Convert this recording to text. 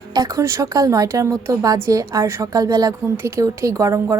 এখন সকাল 9টার মতো বাজে, আর সকালবেলা ঘুম থেকে উঠেই গরম গরম।